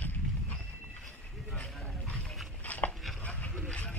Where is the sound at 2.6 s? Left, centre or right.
Left.